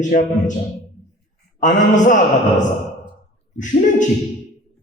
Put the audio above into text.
Şey yapmayacağım. Anamızı arvadımıza. Düşünün ki.